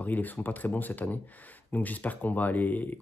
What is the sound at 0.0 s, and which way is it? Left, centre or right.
Speech, left.